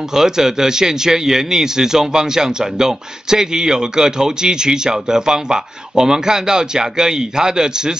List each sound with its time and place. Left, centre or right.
0.1 s speech: centre